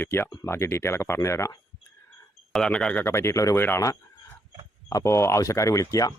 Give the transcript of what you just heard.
വിളിക്കുക, ബാക്കി ഡീറ്റെയിലൊക്കെ പറഞ്ഞു തരാം. സാധാരണക്കാർക്കൊക്കെ പറ്റിയിട്ടുള്ള ഒരു വീടാണ്. അപ്പോൾ ആവശ്യക്കാർ വിളിക്കുക.